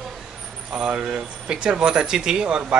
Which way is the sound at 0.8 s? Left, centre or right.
Right.